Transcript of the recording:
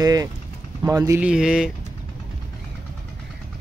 है, मांदिली है।